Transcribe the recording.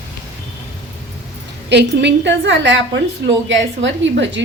1 मिनटं झालंय, आपण स्लो गॅसवर ही भजी.